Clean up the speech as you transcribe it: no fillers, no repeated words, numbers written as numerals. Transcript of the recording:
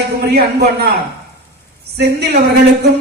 குமரி அன்பு அண்ணா செந்தில் அவர்களுக்கும்.